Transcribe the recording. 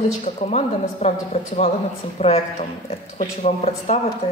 Невеличка команда насправді працювала над цим проектом. Я хочу вам представити.